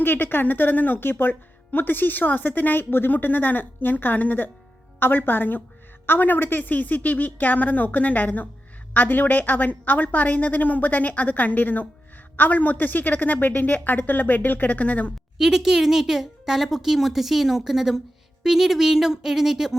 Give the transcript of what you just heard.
കേട്ട് കണ്ണു തുറന്ന് നോക്കിയപ്പോൾ മുത്തശ്ശി ശ്വാസത്തിനായി ബുദ്ധിമുട്ടുന്നതാണ് ഞാൻ കാണുന്നത്, അവൾ പറഞ്ഞു. അവൻ അവിടുത്തെ CCTV camera നോക്കുന്നുണ്ടായിരുന്നു. അതിലൂടെ അവൻ അവൾ പറയുന്നതിന് മുമ്പ് തന്നെ അത് കണ്ടിരുന്നു. അവൾ മുത്തശ്ശി കിടക്കുന്ന ബെഡിൻ്റെ അടുത്തുള്ള ബെഡിൽ കിടക്കുന്നതും ഇടയ്ക്ക് എഴുന്നേറ്റ് തലപൊക്കി മുത്തശ്ശിയെ നോക്കുന്നതും പിന്നീട് വീണ്ടും എഴുന്നേറ്റ്.